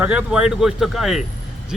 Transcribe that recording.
सगळ्यात वाईट गोष्ट काय आहे? जी